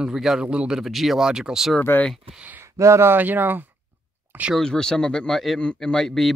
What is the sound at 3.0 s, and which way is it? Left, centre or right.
Speech, right.